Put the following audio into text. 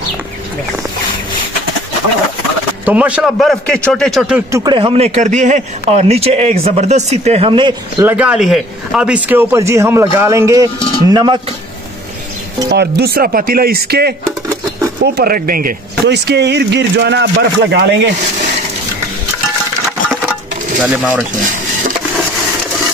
तो माशाल्लाह बर्फ के छोटे छोटे टुकड़े हमने कर दिए हैं और नीचे एक जबरदस्त सी तह हमने लगा ली है। अब इसके ऊपर जी हम लगा लेंगे नमक और दूसरा पतीला इसके ऊपर रख देंगे। तो इसके इर्द गिर्द जो है ना बर्फ लगा लेंगे।